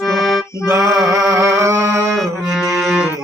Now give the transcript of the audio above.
दावले.